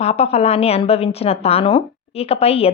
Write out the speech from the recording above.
పాపఫలాన్ని అనుభవించిన తాను ఇకపై.